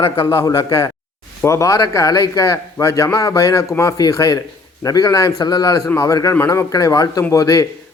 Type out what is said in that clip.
அல்லாஹு லக்க வ பாரக அலைக்க வ ஜமா பைனகுமா ஃபி ஹைர். நபிகள் நாயகம் ஸல்லல்லாஹு அலைஹி வஸல்லம் அவர்கள் மணமக்களை வாழ்த்தும் போது,